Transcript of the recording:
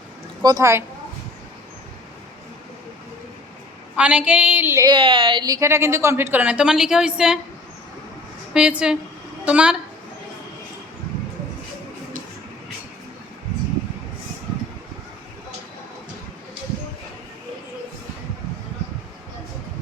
কোথায়? অনেকেই লিখাটা কিন্তু কমপ্লিট করে না। তোমার লিখা হয়েছে? হয়েছে তোমার?